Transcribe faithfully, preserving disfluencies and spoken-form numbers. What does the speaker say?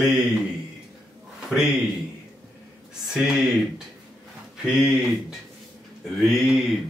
Free, seed, feed, read.